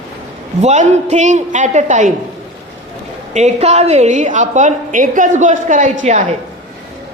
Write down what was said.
One thing at a time. एका वेळी आपण एकच गोष्ट करायची आहे.